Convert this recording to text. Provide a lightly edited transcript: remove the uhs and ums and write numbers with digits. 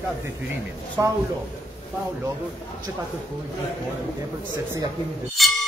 Ka detyrimin, pa u lodhur, pa u lodhur, që ta kërkojë gjithmonë më tepër, sepse ia kemi.